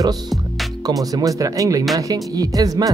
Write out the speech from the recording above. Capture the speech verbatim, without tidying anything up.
Como se muestra en la imagen, y es más.